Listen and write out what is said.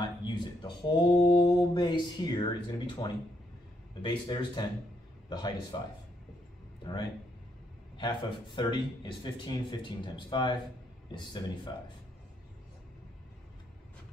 Use it. The whole base here is going to be 20. The base there is 10. The height is 5. All right? Half of 30 is 15. 15 times 5 is 75.